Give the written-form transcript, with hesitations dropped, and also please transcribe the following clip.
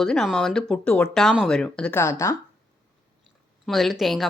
நம்ம வந்து புட்டு ஒட்டாமல் வரும். அதுக்காக தான் முதல்ல தேங்காய்.